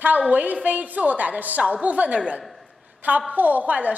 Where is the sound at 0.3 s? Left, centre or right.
Right.